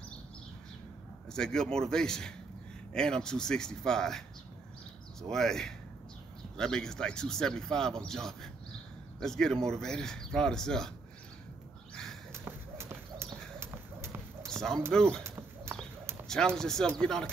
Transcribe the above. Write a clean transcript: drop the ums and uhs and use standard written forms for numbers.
That's that good motivation. And I'm 265. So hey, that makes it like 275 I'm jumping. Let's get it, motivated. Proud of self. Something new. Challenge yourself, get out of